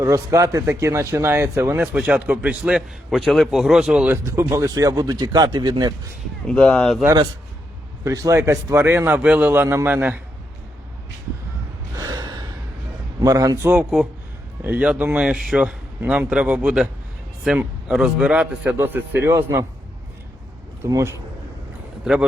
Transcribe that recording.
Розкати такі починаються. Вони спочатку прийшли, почали погрожували, думали, що я буду тікати від них. Да, зараз прийшла якась тварина, вилила на мене марганцовку. Я думаю, що нам треба буде з цим розбиратися досить серйозно, тому що треба.